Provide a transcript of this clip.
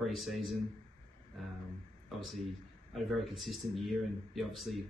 Pre-season, obviously had a very consistent year, and you obviously